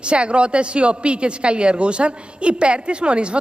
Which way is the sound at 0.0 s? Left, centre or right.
Right.